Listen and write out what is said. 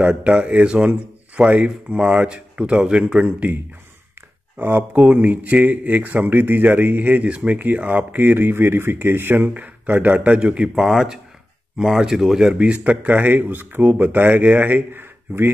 Data as on 5 March 2020। आपको नीचे एक समरी दी जा रही है जिसमें कि आपके रीवेरिफिकेशन का डाटा जो कि 5 मार्च 2020 तक का है उसको बताया गया है। वी।